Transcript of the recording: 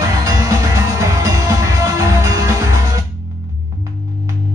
(no speech)